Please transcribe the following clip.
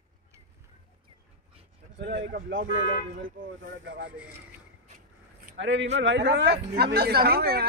चलो एक ब्लॉग ले लो, विमल को थोड़ा जगा देंगे। अरे विमल भाई साहब।